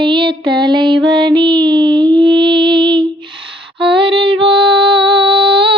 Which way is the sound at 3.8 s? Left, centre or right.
Right.